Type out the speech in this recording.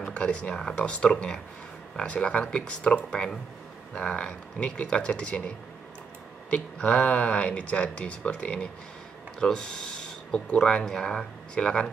Garisnya atau stroke-nya. Nah, silakan klik stroke pen. Nah, ini klik aja di sini. Klik. Nah, ini jadi seperti ini. Terus ukurannya silakan.